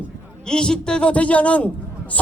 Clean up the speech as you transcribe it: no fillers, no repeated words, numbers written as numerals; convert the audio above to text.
20대도 되지 않은.